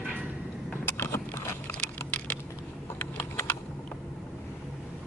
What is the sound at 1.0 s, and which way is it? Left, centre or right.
Vehicle, left.